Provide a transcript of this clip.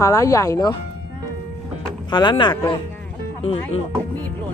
ภาระใหญ่เนาะ ภาระหนักเลย อืม มีดหล่น